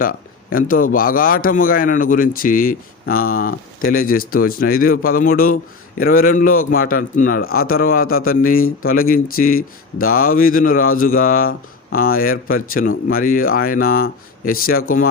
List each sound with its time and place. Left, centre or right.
0.0 s a man's voice: left